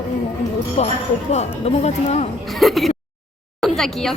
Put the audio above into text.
어머, 어머, 오빠, 오빠, 넘어가지 마. 혼자 귀엽.